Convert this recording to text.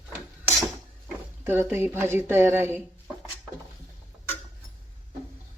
तर आता ही भाजी तयार आहे.